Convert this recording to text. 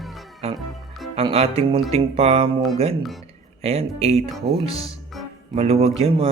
Ang ating munting pamugan. Ayan, 8 holes. Maluwag yan, mga.